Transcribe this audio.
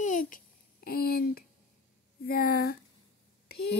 Pig and the Pig.